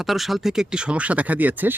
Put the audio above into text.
সাল থেকে একটি সমস্যা দেখা দিয়েছে।